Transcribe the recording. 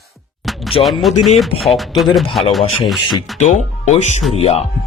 জন্মদিনে ভক্তদের ভালোবাসায় সিক্ত ঐশ্বরিয়া।